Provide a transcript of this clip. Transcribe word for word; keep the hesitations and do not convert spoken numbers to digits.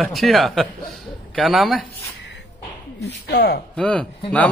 अच्छा, क्या नाम है इसका? हाँ, नाम।